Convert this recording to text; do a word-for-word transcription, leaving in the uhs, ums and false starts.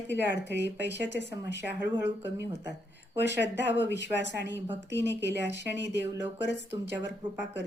अडथळे, पैशाच्या समस्या हळूहळू कमी होतात व श्रद्धा व विश्वास आणि भक्तीने केल्यास शनिदेव लवकरच तुमच्यावर कृपा करतील.